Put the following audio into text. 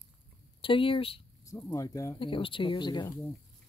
2 years? Something like that. I think it was 2 years ago.